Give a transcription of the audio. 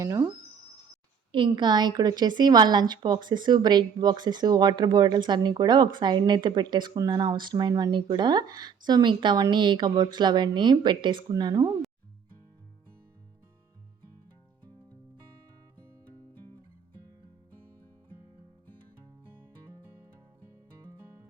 నేను. ఇంకా ఇక్కడ వచ్చేసి వాళ్ళ lunch boxes, break boxes, water bottles అన్నీ కూడా ఒక సైడ్ని అయితే పెట్టేసుకున్నాను, అవసరమైనవన్నీ కూడా. సో మిగతావన్నీ ఏ కబోర్డ్స్లో అవన్నీ పెట్టేసుకున్నాను.